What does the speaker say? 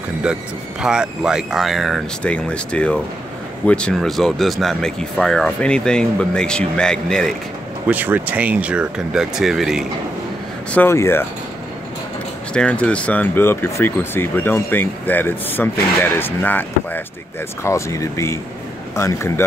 Conductive pot like iron, stainless steel, which in result does not make you fire off anything, but makes you magnetic, which retains your conductivity. So yeah, stare into the sun, build up your frequency, but don't think that it's something that is not plastic that's causing you to be unconductive.